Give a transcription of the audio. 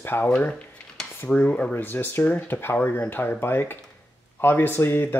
Power through a resistor to power your entire bike. Obviously,